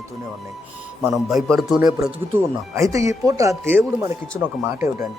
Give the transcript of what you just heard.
ఉన్నాయి. మనం భయపడుతూనే బ్రతుకుతూ ఉన్నాం. అయితే ఈ పూట దేవుడు మనకిచ్చిన ఒక మాట ఏమిటంటే,